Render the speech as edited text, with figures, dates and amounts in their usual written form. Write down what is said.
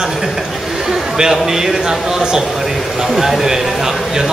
แบบนี้นะครับก็ส่งมาเรียนกับเราได้เลยนะครับอย่า